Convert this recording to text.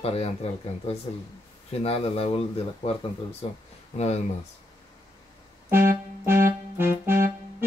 Para ya entrar al canto. Es el final de la cuarta introducción, una vez más.